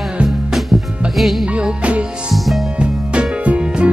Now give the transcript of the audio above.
In your kiss.